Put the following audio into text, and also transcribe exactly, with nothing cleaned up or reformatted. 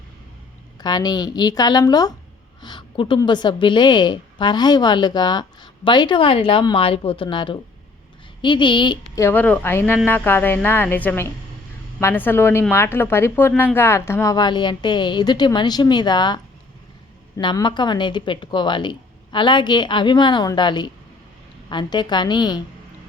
కానీ ఈ కాలంలో కుటుంబ సభ్యులే పరాయి వాళ్ళుగా, బయట వారిలా మారిపోతున్నారు. ఇది ఎవరు అయినన్నా కాదైనా నిజమే. మనసులోని మాటలు పరిపూర్ణంగా అర్థమవ్వాలి అంటే ఎదుటి మనిషి మీద నమ్మకం అనేది పెట్టుకోవాలి. అలాగే అభిమానం ఉండాలి. అంతేకాని.